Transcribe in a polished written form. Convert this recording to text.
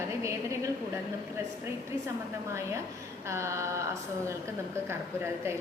വേദനകൾ കൂടാതെ നമുക്ക് റെസ്പിറേറ്ററി സംബന്ധമായ അസുഖങ്ങൾക്ക് നമുക്ക് കർപ്പൂരാതി തൈലം.